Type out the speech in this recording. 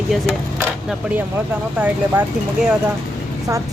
ગયા છે. ના પડિયા મળતા નહોતા એટલે બહારથી મગાવ્યા હતા. 7.